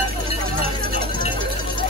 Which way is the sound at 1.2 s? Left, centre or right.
Centre.